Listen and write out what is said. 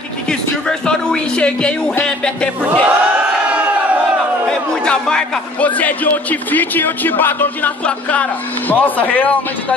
Quiksilver, só não enxerguei o rap, até porque é muita moda, é muita marca. Você é de outfit e eu te bato hoje na sua cara. Nossa, realmente tá.